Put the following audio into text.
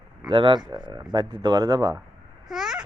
যাবা বাড়িতে দোকানে যাবা? হ্যাঁ।